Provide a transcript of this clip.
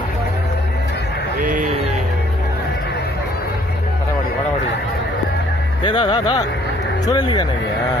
এই ফাটাফাটি ফাটাফাটি। দে দা দা দা, চলে নি কেন? হ্যাঁ।